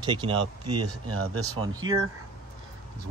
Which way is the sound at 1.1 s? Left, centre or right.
Right.